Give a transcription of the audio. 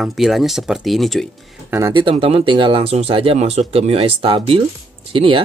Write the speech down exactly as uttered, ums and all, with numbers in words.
Tampilannya seperti ini cuy. Nah, nanti teman-teman tinggal langsung saja masuk ke M I U I stabil sini ya.